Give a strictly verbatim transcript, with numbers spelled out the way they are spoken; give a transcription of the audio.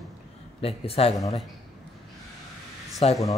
Đây, cái size của nó đây. Size của nó.